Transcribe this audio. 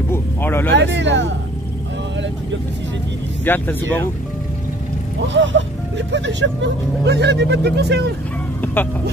Beau. Oh là là, la Subaru. Allez là. Oh, la petite Golf aussi GT. Regarde la Subaru. Oh, les pots d'échappement. Regarde des boîtes de conserve.